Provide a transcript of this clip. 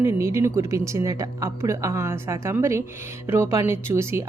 నీటిని కురిపించిందట. అప్పుడు ఆ శాకంబరి రూపాన్ని చూసి